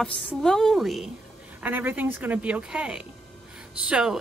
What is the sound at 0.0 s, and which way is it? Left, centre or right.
Speech, centre.